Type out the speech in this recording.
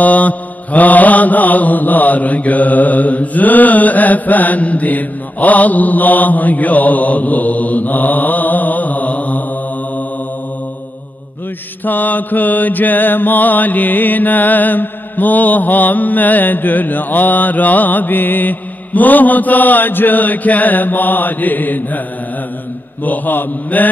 Kan ağlar gözü efendim Allah yoluna. Müştak-ı cemalinem Muhammedül Arabi, muhtacı kemalinem Muhammed.